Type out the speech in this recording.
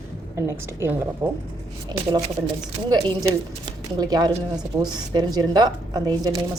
And next இவங்களை பார்ப்போம். Angel of abundance. உங்கள் ஏஞ்சல் உங்களுக்கு யாருன்னு சப்போஸ் தெரிஞ்சிருந்தால் அந்த ஏஞ்சல் நேமை.